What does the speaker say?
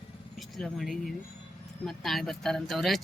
ಇಷ್ಟೆಲ್ಲ ಮಾಡಿದ್ದೀವಿ. ಮತ್ತು ನಾಳೆ ಬರ್ತಾರಂತವ್ರ.